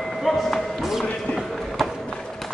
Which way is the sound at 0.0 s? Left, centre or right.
Centre.